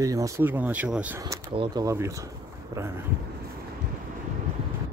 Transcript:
Видимо, служба началась. Колокола бьют в храме.